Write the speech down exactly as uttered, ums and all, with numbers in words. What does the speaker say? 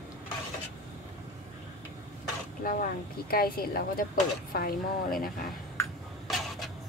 ระหว่างที่ใกล้เสร็จเราก็จะเปิดไฟหม้อเลยนะคะ